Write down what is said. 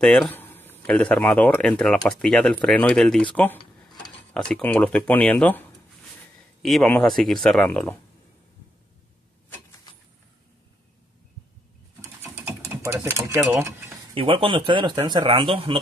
El desarmador entre la pastilla del freno y del disco, así como lo estoy poniendo, y vamos a seguir cerrándolo. Parece que quedó. Igual cuando ustedes lo estén cerrando, no